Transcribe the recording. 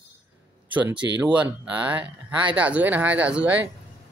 Chuẩn chỉ luôn. Đấy, 2 tạ rưỡi là 2 tạ rưỡi.